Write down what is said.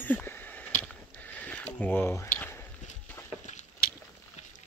Whoa.